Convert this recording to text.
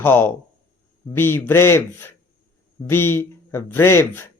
হও। Be brave. Be brave.